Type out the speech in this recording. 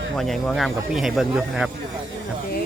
งัวใหญ่งัวงามกับพี่ให้เบิ่งอยู่นะครับ ครับ